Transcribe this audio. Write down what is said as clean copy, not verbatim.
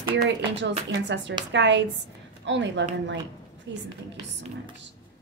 Spirit, angels, ancestors, guides, only love and light. Please and thank you so much.